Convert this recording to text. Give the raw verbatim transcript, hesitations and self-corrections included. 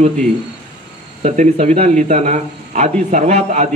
होती, तर त्यांनी संविधान लिहिताना आधी सर्वात आधी.